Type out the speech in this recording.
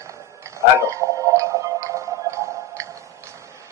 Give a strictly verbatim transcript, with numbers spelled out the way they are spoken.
Ano.